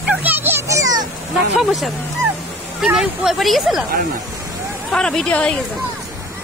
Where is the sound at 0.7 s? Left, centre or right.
Right.